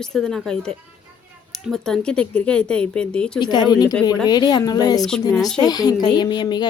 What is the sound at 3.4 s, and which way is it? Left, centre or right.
A woman's voice, centre.